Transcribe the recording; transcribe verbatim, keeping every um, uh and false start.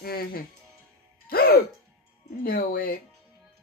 Mm-hmm. No way.